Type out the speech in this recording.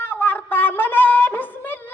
वार्ता म्हणे. बिस्मिल्ला.